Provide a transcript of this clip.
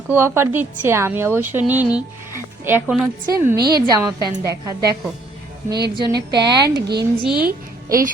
Offer দিচ্ছে, আমি অবশ্য নিইনি। এখন হচ্ছে মেয়ের জামা প্যান্ট দেখা। দেখো মেয়ের জন্য প্যান্ট, গেঞ্জি এই।